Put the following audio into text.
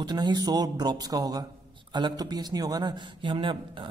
उतना ही 100 ड्रॉप्स का होगा, अलग तो पीएच नहीं होगा ना कि हमने।